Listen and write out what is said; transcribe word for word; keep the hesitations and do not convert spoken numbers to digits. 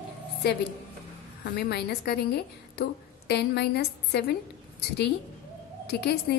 Seven हमें minus करेंगे तो ten minus seven three, ठीक है। इसने।